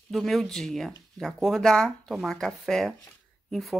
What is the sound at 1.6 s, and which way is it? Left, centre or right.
Speech, centre.